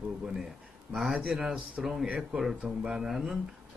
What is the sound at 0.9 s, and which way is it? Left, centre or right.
Speech, centre.